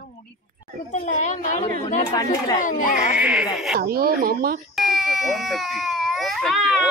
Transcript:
ஐயோ மாமா. ஓம் சக்தி, ஓம் சக்தி.